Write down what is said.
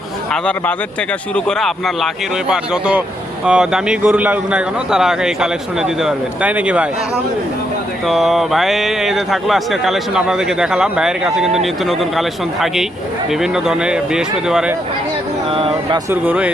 হাজার বাজেট থেকে শুরু করে আপনার লাখের ওই পার যত দামি গরু লাগুক না কেন, তারা এই কালেকশনে দিতে পারবে, তাই নাকি ভাই? তো ভাই, এই যে থাকলো আজকের কালেকশন, আপনাদেরকে দেখালাম। ভাইয়ের কাছে কিন্তু নিত্য নতুন কালেকশন থাকেই বিভিন্ন ধরনের। বৃহস্পতিবারে বাছুর গরু।